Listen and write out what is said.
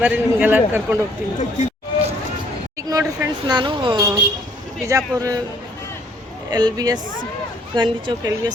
ಬರ್ರಿ, ನಿಮಗೆಲ್ಲ ಕರ್ಕೊಂಡು ಹೋಗ್ತೀನಿ. ಈಗ ನೋಡ್ರಿ ಫ್ರೆಂಡ್ಸ್, ನಾನು Bijapur LBS, Gandhi Chowk LBS.